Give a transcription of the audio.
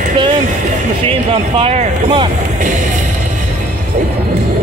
Spins. This machine's on fire. Come on.